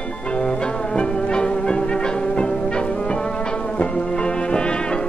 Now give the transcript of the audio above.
(no speech)